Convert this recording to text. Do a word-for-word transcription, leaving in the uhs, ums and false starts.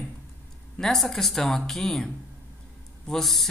Nessa questão aqui, você